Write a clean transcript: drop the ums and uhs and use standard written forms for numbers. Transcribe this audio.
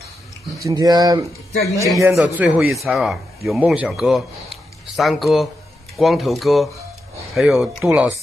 今天的最后一餐啊，有梦想哥、三哥、光头哥，还有杜老师。